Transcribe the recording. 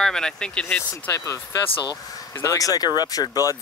Arm, and I think it hit some type of vessel. It looks like a ruptured blood